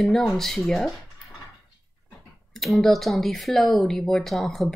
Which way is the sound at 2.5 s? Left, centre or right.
Centre.